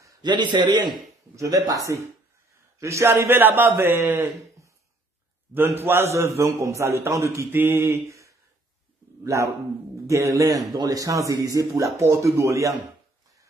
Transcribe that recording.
J'ai dit, c'est rien, je vais passer. Je suis arrivé là-bas vers 23h20 comme ça, le temps de quitter la Guerlain, dans les Champs-Élysées pour la porte d'Orléans.